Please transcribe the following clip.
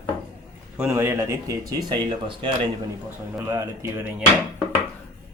So இந்த மாதிரி எல்லாத்தையும் தேய்ச்சி சைடில் ஃபஸ்ட்டு அரேஞ்ச் பண்ணிப்போம். ஸோ இந்த மாதிரி அழுத்தி விடுறீங்க.